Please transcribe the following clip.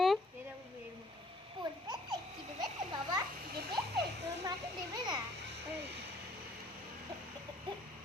Phone পেয়েছে, খিদে পেয়েছে বাবা, খিদে পেয়েছে, তোর মাকে দেবে না।